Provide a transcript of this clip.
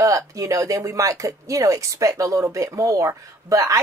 Up, you know, then we might could, you know, expect a little bit more. But I